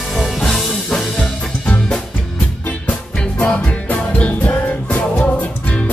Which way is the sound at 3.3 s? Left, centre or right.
Centre.